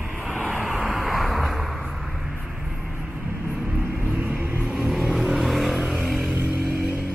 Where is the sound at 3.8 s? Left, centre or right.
Right.